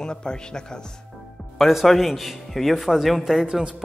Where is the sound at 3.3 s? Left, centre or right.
Centre.